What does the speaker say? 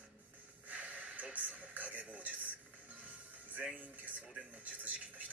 徳佐の影法術、全員家総伝の術式の一。